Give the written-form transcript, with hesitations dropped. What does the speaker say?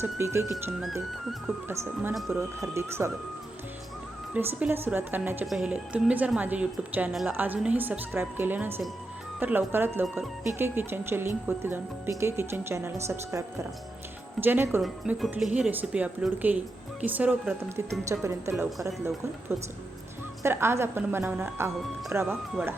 PK किचनमध्ये खूप खूप असं मनपूर्वक हार्दिक स्वागत. रेसिपीला सुरुवात करण्याच्या पहिले तुम्ही जर माझ्या यूट्यूब चॅनलला अजूनही सबस्क्राईब केले नसेल तर लवकरात लवकर PK किचनच्या लिंकवरती जाऊन PK kitchen चॅनलला सबस्क्राईब करा, जेणेकरून मी कुठलीही रेसिपी अपलोड केली की सर्वप्रथम ती तुमच्यापर्यंत लवकरात लवकर पोहोचेल. तर आज आपण बनवणार आहोत रवा वडा.